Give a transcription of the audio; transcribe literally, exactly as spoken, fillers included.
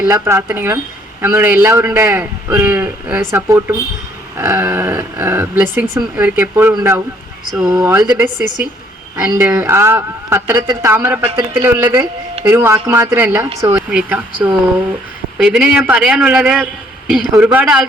എല്ലാ പ്രാർത്ഥനകളും നമ്മുടെ എല്ലാവരുടെ ഒരു സപ്പോർട്ടും ബ്ലെസ്സിങ്സും ഇവർക്ക് എപ്പോഴും ഉണ്ടാവും. So all the best, Sisi. And ആ പത്രത്തിൽ, താമര പത്രത്തിലുള്ളത് വെറും വാക്ക് മാത്രമല്ല. സോ വിളിക്കാം. സോ ഇതിനെ ഞാൻ പറയാനുള്ളത്, ഒരുപാട് ആൾക്കാർ.